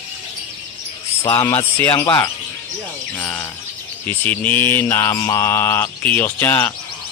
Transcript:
Selamat siang, Pak. Nah, di sini nama kiosnya.